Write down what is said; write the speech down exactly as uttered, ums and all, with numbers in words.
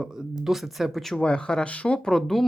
Досить себе почуває хорошо, продумано.